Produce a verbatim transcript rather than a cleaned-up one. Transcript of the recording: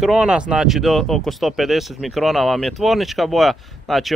Mikrona, znači do oko sto pedeset mikrona vam je tvornička boja, znači.